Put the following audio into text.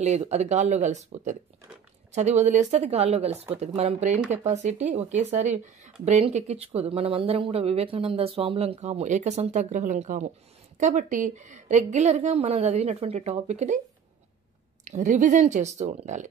లేదు, అది గాల్లో కలిసిపోతుంది. చదివి వదిలేస్తే అది గాల్లో కలిసిపోతుంది. మనం బ్రెయిన్ కెపాసిటీ ఒకేసారి బ్రెయిన్కి ఎక్కించుకోదు. మనం అందరం కూడా వివేకానంద స్వాములం కాము, ఏకసంతాగ్రహులం కాము. కాబట్టి రెగ్యులర్గా మనం చదివినటువంటి టాపిక్ని రివిజన్ చేస్తూ ఉండాలి.